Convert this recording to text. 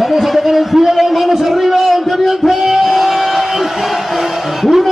Vamos a tocar el cielo, manos arriba, Onteniente.